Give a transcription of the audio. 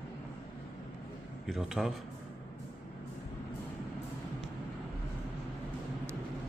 Bir otaq.